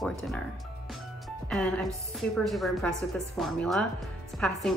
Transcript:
For dinner. And I'm super, super impressed with this formula. It's passing